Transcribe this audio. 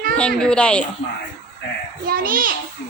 แห่งอยู่ได้ เดี๋ยวนี้